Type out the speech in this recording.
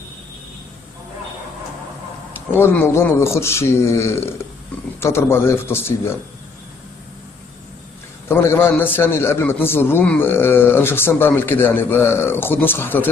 هو الموضوع ما بياخدش 3 4 دقايق في التسطيب يعني. طبعا يا جماعة الناس يعني اللي قبل ما تنزل ال ROM، أنا شخصيا بعمل كده يعني، خد نسخه احتياطيه.